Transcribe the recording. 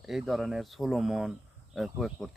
এই ধরনের সোলোমন প্রয়োগ করতে।